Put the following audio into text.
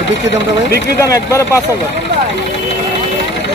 বিক্রি দামটা ভাই? বিক্রি দাম একবারে 5000।